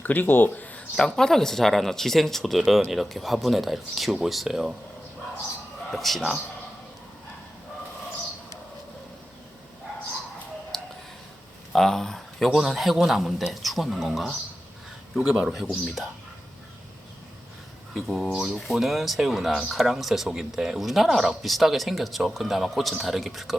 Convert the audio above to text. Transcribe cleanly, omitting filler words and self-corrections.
그리고 땅바닥에서 자라는 지생초들은 이렇게 화분에다 이렇게 키우고 있어요. 역시나. 아, 요거는 해고나무인데 죽었는 건가? 요게 바로 해고입니다. 그리고 요거는 새우난 카랑세 속인데 우리나라랑 비슷하게 생겼죠. 근데 아마 꽃은 다르게 필 겁니다.